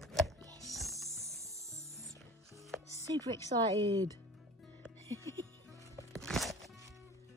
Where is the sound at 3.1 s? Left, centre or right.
Centre.